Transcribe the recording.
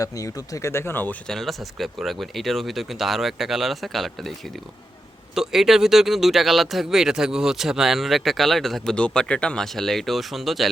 আপনি ইউটিউব থেকে দেখেন, অবশ্যই চ্যানেলটা সাবস্ক্রাইব করে রাখবেন। এটারও ভিতর কিন্তু আরও একটা কালার আছে, কালারটা দেখিয়ে দিব। তো এইটার ভিতরে কিন্তু দুইটা কালার থাকবে। এটা থাকবে হচ্ছে আপনার অ্যানাদার একটা কালার, এটা থাকবে দোপাট্টাটা। মাশাআল্লাহ, এটাও সুন্দর। চাইলে।